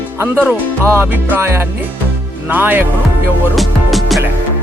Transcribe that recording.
అందరూ ఆ అభిప్రాయాన్ని నాయకులు ఎవరు ఒప్పుకోలే.